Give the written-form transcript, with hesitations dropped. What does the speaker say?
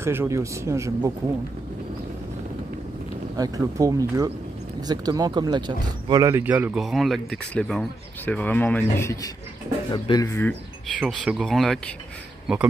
Très joli aussi, hein, j'aime beaucoup. Hein. Avec le pot au milieu, exactement comme la 4. Voilà les gars, le grand lac d'Aix-les-Bains. C'est vraiment magnifique. La belle vue sur ce grand lac. Bon, comme